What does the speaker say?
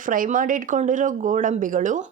Fry ಮಾಡಿಟ್ಕೊಂಡಿರೋ ಗೋಡಂಬಿಗಳು.